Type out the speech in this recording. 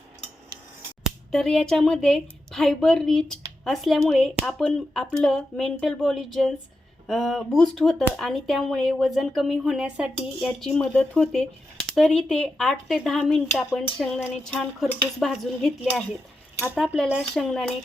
तर याच्यामध्ये fibre rich असल्यामुळे आपण आपलं मेंटल बॉलिजन्स बूस्ट होतं आणि त्यामुळे वजन कमी होण्यासाठी याची मदत होते. तर इथे 8 ते 10 मिनटं आपण शेंगदाणे छान खरपूस भाजून घेतले आहेत. आता आपल्याला शेंगदाणे.